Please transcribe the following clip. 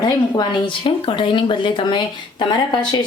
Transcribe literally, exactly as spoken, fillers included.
કઢાઈ મૂકવાની છે. કઢાઈની બદલે તમે તમારા પાસે